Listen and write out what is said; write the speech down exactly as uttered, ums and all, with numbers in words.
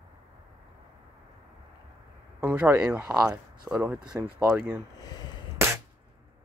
I'm gonna try to aim high so I don't hit the same spot again.